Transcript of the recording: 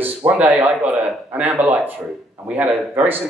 One day I got an amber light through, and we had a very simple.